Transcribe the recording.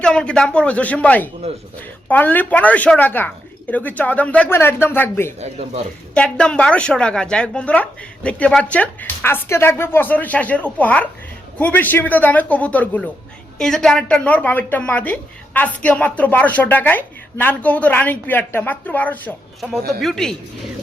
কেমন কি দাম পড়বে জসিম ভাই? 1500 টাকা। অনলি 1500 টাকা। এরকম কি চাওয়া দাম থাকবে না একদম থাকবে? একদম 1200। একদম 1200 টাকা। যাই হোক বন্ধুরা, দেখতে পাচ্ছেন আজকে থাকবে বছরের শেষের উপহার, খুবই সীমিত দামে কবুতরগুলো। এই যে ডানেরটা নর, বামেরটা মাদি, আজকে মাত্র 1200 টাকায় নান কবুতর রানিং পিয়ারটা মাত্র 1200, সম্ভবত বিউটি।